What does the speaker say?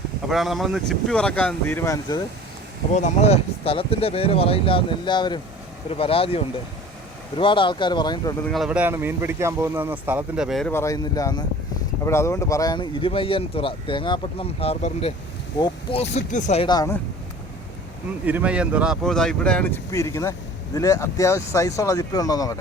അപ്പോഴാണ് നമ്മളിന്ന് ചിപ്പി പറക്കാൻ തീരുമാനിച്ചത്. അപ്പോൾ നമ്മൾ സ്ഥലത്തിന്റെ പേര് പറയില്ല എന്ന് എല്ലാവരും ഒരു പരാതിയുണ്ട്. ഒരുപാട് ആൾക്കാർ പറഞ്ഞിട്ടുണ്ട് നിങ്ങൾ എവിടെയാണ് മീൻ പിടിക്കാൻ പോകുന്നതെന്ന് സ്ഥലത്തിന്റെ പേര് പറയുന്നില്ല എന്ന്. അപ്പോൾ അതുകൊണ്ട് പറയാണ്, ഇരുമയ്യൻ തുറ, തേങ്ങാപ്പട്ടണം ഹാർബറിന്റെ ഓപ്പോസിറ്റ് സൈഡാണ് ഇരുമയ്യൻ തുറ. അപ്പോൾ ഇതാ ഇവിടെയാണ് ചിപ്പി ഇരിക്കുന്നത്. ഇതിൽ അത്യാവശ്യം സൈസുള്ള ചിപ്പി ഉണ്ടോ നോക്കട്ടെ.